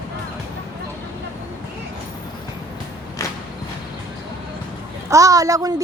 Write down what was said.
Oo, Lagundi.